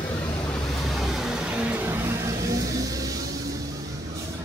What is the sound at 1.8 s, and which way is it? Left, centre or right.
Vehicle, right.